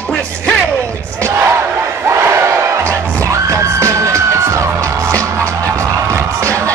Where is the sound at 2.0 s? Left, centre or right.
Right.